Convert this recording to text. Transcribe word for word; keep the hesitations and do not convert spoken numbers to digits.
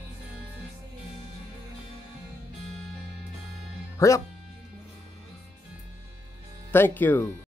Hurry up. Thank you.